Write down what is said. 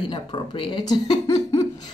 Inappropriate.